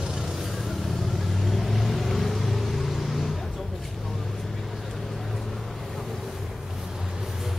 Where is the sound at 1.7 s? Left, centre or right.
Centre.